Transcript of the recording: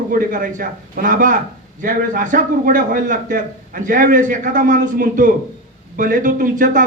कुरघोडी करायच्या. पण आबा, ज्यावेळेस अशा कुरघोड्या व्हायला लागतात आणि ज्यावेळेस एखादा माणूस म्हणतो, भले तो तुमच्या.